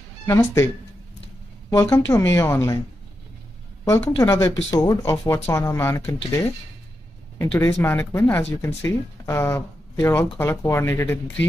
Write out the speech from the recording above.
Namaste. Welcome to Ameya Online. Welcome to another episode of What's on Our Mannequin today. In today's mannequin, as you can see, they are all color coordinated in green.